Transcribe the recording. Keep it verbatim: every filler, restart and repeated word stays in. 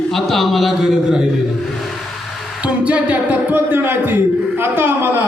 आता आम्हाला गरज राहिली नाही. तुमच्या त्या तत्वज्ञानाची आता आम्हाला.